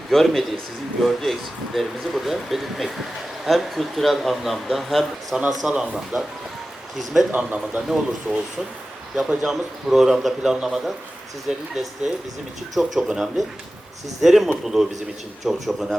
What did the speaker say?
Görmediği, sizin gördüğü eksikliklerimizi burada belirtmek. Hem kültürel anlamda hem sanatsal anlamda, hizmet anlamında ne olursa olsun yapacağımız programda, planlamada sizlerin desteği bizim için çok çok önemli. Sizlerin mutluluğu bizim için çok çok önemli.